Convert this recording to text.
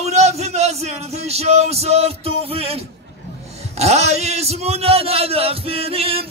Tmazirt n ca usar tufin. Ay ismun ana d axtinin